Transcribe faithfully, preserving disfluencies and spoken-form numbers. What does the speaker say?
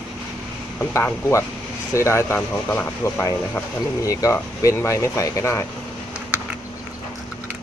น้ำตาลกรวดซื้อได้ตามท้องตลาดทั่วไปนะครับ ถ้าไม่มีก็เว้นไว้ไม่ใส่ก็ได้